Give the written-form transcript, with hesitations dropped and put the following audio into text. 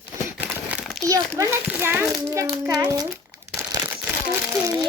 Yok, ben açacağım. Bir dakika. Şöyle.